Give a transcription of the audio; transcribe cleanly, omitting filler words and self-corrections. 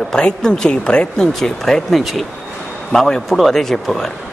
ప్రయత్నం చేయి, ప్రయత్నం చేయి, ప్రయత్నం చేయి. బాబా ఎప్పుడూ అదే చెప్పేవారు.